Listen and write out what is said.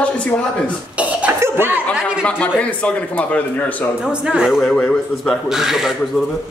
And see what happens. I feel bad. I didn't even do it. My paint is still going to come out better than yours, so. No, it's not. Wait, wait, wait, wait. Let's backwards. Let's go backwards a little bit.